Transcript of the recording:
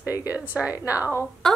Vegas right now.